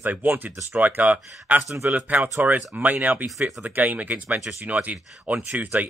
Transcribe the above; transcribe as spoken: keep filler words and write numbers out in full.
They wanted the striker. Aston Villa's Pau Torres may now be fit for the game against Manchester United on Tuesday.